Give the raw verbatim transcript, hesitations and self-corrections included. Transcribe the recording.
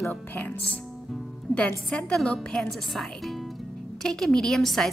Loaf pans. Then set the loaf pans aside. Take a medium-sized